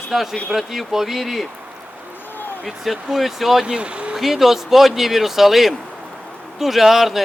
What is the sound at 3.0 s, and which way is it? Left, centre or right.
Speech, centre.